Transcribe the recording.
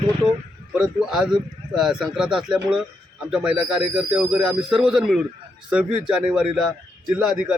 होतो, परंतु आज संक्रांत असल्यामुळं आमच्या महिला कार्यकर्ते वगैरे आम्ही सर्वजण मिळून 26 जानेवारीला जिल्हाधिकारी.